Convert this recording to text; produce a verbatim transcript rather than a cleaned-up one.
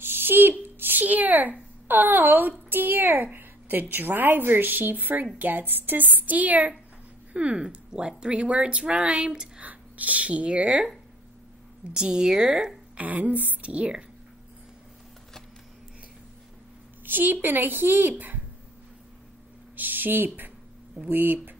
Sheep cheer! Oh dear! The driver sheep forgets to steer. Hmm, what three words rhymed? Cheer, deer, and steer. Jeep in a heap. Sheep weep.